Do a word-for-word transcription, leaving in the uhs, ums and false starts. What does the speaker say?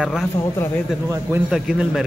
Rafa otra vez de nueva cuenta aquí en el mercado.